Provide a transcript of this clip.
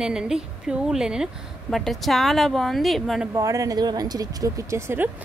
అండి, pure linen, but చాలా బాగుంది. మన బార్డర్ అనేది కూడా మంచి రిచ్ లుక్ ఇచ్చేసారు.